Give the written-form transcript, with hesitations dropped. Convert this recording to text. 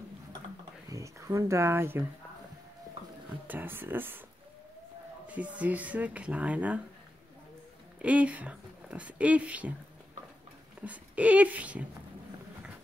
Ekundayo. Und das ist die süße kleine Eva. Das Evchen. Das Evchen.